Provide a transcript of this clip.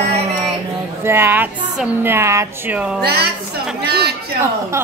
Now that's some nachos. That's some nachos.